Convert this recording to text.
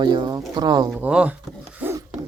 Ya, bravo.